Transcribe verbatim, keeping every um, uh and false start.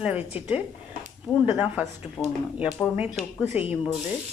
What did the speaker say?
வச்சுட்டு பூண்டு தான் ஃபஸ்ட்டு போடணும். எப்போவுமே தொக்கு செய்யும்போது.